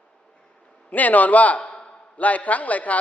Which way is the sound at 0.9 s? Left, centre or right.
Left.